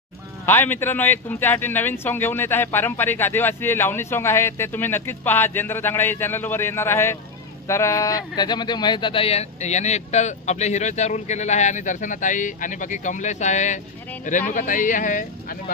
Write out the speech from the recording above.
हाय मित्रांनो, एक तुमच्यासाठी नवीन सॉन्ग घेऊन येत आहे. पारंपरिक आदिवासी लावणी सॉन्ग आहे, ते तुम्ही नक्कीच पहा. जयेंद्र दांगडा या चॅनलवर येणार आहे. तर त्याच्यामध्ये महेश दादा याने एकटर आपल्या हिरोचा रोल केलेला आहे आणि दर्शना ताई आणि बाकी कमलेश आहे, रेणुका ताई आहे आणि.